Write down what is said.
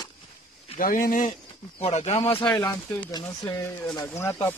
Ya viene por allá más adelante, yo no sé, en alguna etapa.